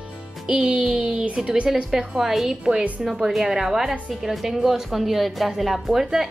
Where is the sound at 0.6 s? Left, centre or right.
Centre.